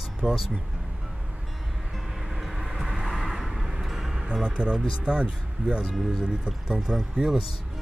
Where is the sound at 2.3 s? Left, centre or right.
Centre.